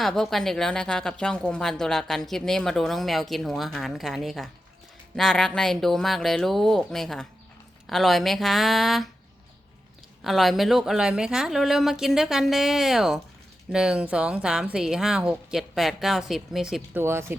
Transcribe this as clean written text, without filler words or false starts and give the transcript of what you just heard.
พบกันอีกแล้วนะคะ กับช่องคมพันตุลากันคลิปนี้มาดูน้องแมวกินหัวอาหารค่ะนี่ค่ะ น่ารักน่าเอ็นดูมากเลยลูกนี่ค่ะ อร่อยไหมคะ อร่อยไหมลูกอร่อยไหมคะเร็วๆมากินด้วยกันเร็ว1 2 3 4 5 6 7 8 9 10มี10ตัว10